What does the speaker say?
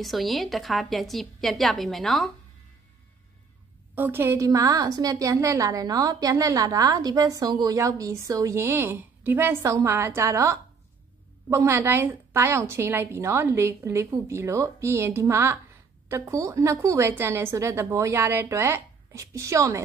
ဆိုရင်တခါပြန်ကြည့်ပြန်ပြပေးမယ်နော်။ Okay ဒီမှာဆုမြတ်ပြန်လှည့်လာတယ်နော်။ပြန်လှည့်လာတာဒီဘက်ဆုံးကိုရောက်ပြီဆိုရင်ဒီဘက်ဆုံးမှာကြတော့ပုံမှန်တိုင်းသားရောင်ချင်းလိုက်ပြီနော်။လေးလေးခုပြီးလို့ပြီးရင်ဒီမှာတစ်ခုနှစ်ခုပဲကျန်တယ်ဆိုတဲ့သဘောရတဲ့အတွက်လျှော့မယ်။